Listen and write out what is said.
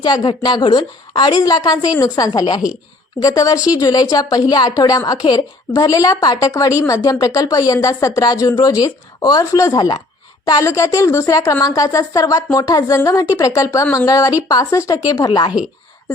घटना घडून 2.5 लाखांचे नुकसान झाले आहे. गतवर्षी जुलैच्या पहिल्या आठवड्याअखेर भरलेला पाटकवाडी मध्यम प्रकल्प यंदा 17 जून रोजीच ओव्हरफ्लो झाला. तालुक्यातील दुसऱ्या क्रमांकाचा सर्वात मोठा जंगमहट्टी प्रकल्प मंगळवारी 65% भरला आहे.